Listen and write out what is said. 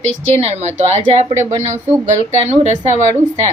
ચેનલમાં. તો આજે આપણે બનાવશું ગલકાનું રસાવાળું શાક.